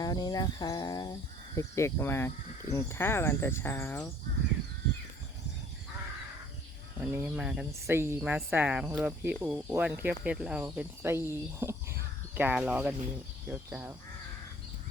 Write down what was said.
นี้นะคะ เด็กๆมากินข้าวกันแต่เช้า วันนี้มากันสี่มาสามรวมพี่อูอ้วนเคี้ยวเพชรเราเป็นสี่ กาล้อกันอยู่เจ้าเช้า